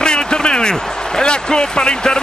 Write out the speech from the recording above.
Intermedio. La Copa, la intermedio.